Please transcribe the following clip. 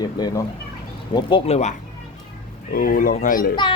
จ็บเลยเนาะ หัวโป๊กเลยว่ะ โอ้ร้องไห้เลย